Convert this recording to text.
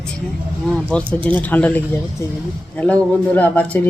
হ্যাঁ, বর্ষার জন্য ঠান্ডা লেগে যাবে, সেই জন্য। হ্যালো বন্ধুরা, আবার চলে।